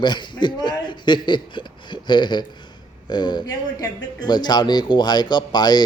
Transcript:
ไม่ไหว เออ เดี๋ยวฉันไป เมื่อเช้านี้กูไฮก็ไป